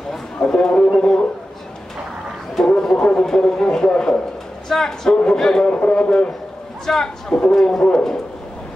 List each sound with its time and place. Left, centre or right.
0.1 s a sound: centre
2.5 s a man's voice: centre
4.6 s a man's voice: centre
5.7 s speech: left
6.9 s a man's voice: centre
7.2 s speech: left
7.5 s a man's voice: centre